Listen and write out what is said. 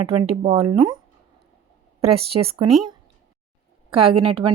అటువంటి బాల్ను ప్రెస్ చేసుకుని కాగినటువంటి.